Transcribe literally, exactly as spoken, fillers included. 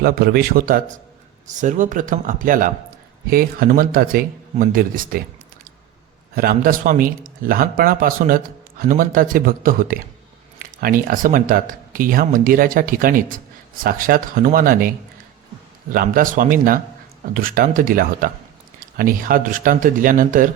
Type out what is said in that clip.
आपला प्रवेश होताच सर्वप्रथम आपल्याला हे हनुमंताचे मंदिर दिसते. रामदास स्वामी लहानपणापासूनच हनुमंताचे भक्त होते आणि असं म्हणतात की ह्या मंदिराच्या ठिकाणीच साक्षात हनुमानाने रामदास स्वामींना दृष्टांत दिला होता आणि हा दृष्टांत दिल्यानंतर.